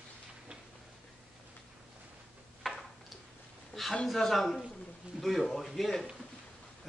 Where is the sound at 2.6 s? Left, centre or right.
Centre.